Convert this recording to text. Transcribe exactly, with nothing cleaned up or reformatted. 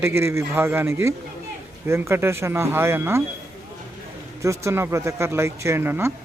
Category విభాగానికి. వెంకటేష్ అన్న, hi అన్న. చూస్తున్న ప్రతి ఒక్కరు లైక్ చేయండి అన్న.